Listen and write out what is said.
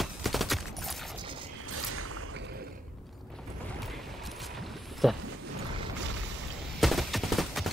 So.